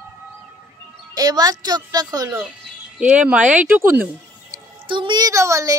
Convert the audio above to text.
এবার চোখটা খোলো। এ মা, এইটুকুনু। তুমি তো বলে।